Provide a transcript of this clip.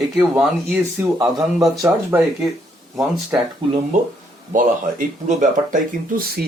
একে 1 ESU আধান বা চার্জ বা একে 1 স্ট্যাট কুলম্ব বলা হয়। এই পুরো ব্যাপারটাই কিন্তু সি।